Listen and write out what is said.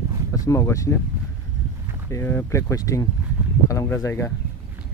दासिम मावगासिनो। बेयो फ्लेग हस्टिं खालामग्रा जायगा।